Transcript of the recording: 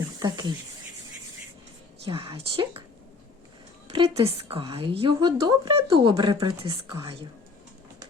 Такий ячик. Притискаю його, добре-добре притискаю.